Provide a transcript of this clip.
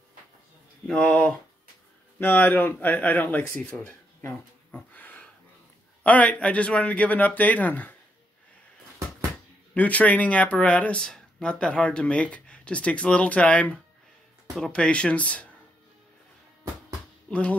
No, I don't like seafood. No. All right, I just wanted to give an update on new training apparatus. Not that hard to make. Just takes a little time, a little patience, little